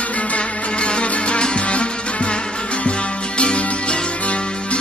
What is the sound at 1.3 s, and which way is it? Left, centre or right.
Music, left.